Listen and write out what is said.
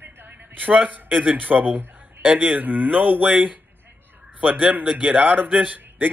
Trust is in trouble, and there's no way for them to get out of this. They